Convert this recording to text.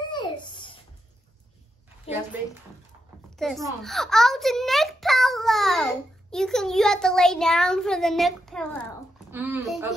This. Yes, babe. This. What's wrong? Oh, the neck pillow. You have to lay down for the neck pillow. Okay.